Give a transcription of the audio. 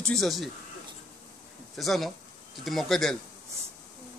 Tu sorcier. C'est ça, non? Tu te moquais d'elle.